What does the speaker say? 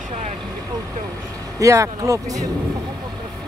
Die auto's. Ja, klopt.